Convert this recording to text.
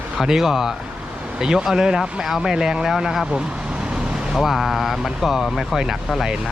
คราวนี้ก็ จะยกเอาเลยนะครับ ไม่เอาแม่แรงแล้วนะครับผม เพราะว่ามันก็ไม่ค่อยหนักเท่าไหร่นะ